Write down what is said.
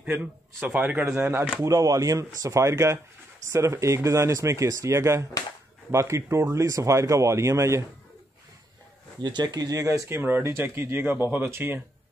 फिर सफ़ायर का डिज़ाइन, आज पूरा वॉल्यूम सफ़ायर का है, सिर्फ एक डिज़ाइन इसमें केसरिया का है, बाकी टोटली सफ़ायर का वॉल्यूम है। ये चेक कीजिएगा, इसकी एम्ब्रॉयडरी चेक कीजिएगा, बहुत अच्छी है।